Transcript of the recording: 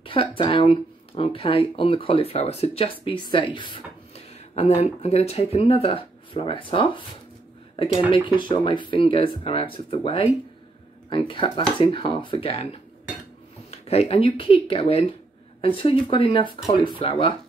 Cut down, okay, on the cauliflower, so just be safe. And then I'm going to take another floret off, again making sure my fingers are out of the way, and cut that in half again. Okay, and you keep going until you've got enough cauliflower.